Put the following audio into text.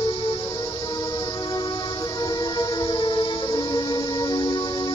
(no speech)